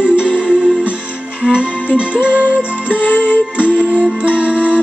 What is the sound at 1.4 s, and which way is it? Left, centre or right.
Music, right.